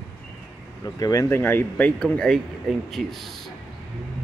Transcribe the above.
Lo que venden ahí, bacon, egg and cheese.